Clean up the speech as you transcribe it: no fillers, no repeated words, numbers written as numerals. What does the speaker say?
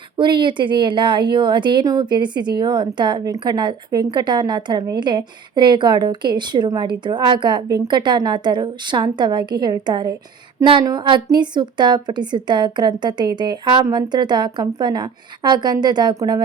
ಉರಿಯುತ್ತಿದೆಯಲ್ಲ, ಅಯ್ಯೋ ಅದೇನು ಬೆರೆಸಿದೆಯೋ ಅಂತ ವೆಂಕಟನಾಥರ ಮೇಲೆ ರೇಗಾಡೋಕೆ ಶುರು ಮಾಡಿದರು. ಆಗ ವೆಂಕಟನಾಥರು ಶಾಂತವಾಗಿ ಹೇಳ್ತಾರೆ, ನಾನು ಅಗ್ನಿ ಸೂಕ್ತ ಪಠಿಸುತ್ತಾ ಗ್ರಂಥ ತೆಗೆದೆ. ಆ ಮಂತ್ರದ ಕಂಪನ ಆ ಗಂಧದ ಗುಣವನ್ನು.